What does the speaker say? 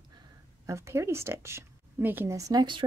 of peyote stitch. Making this next